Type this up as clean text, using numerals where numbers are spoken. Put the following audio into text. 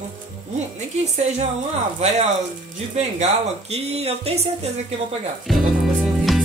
Nem que seja uma véia de bengala aqui, eu tenho certeza que eu vou pegar. Eu tô parecendo.